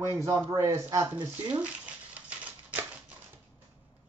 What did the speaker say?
Wings, Andreas Athanasiou.